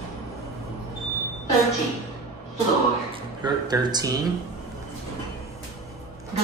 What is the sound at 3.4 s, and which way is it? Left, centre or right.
Speech, centre.